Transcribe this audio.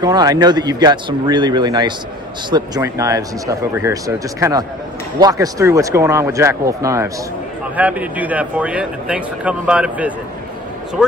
Going on? I know that you've got some really, really nice slip joint knives and stuff over here, so just kind of walk us through what's going on with Jack Wolf Knives. I'm happy to do that for you, and thanks for coming by to visit. So we're